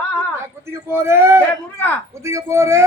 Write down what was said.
நான் குத்திக்க போறேன். முருகா. குத்திக்க போறேன்.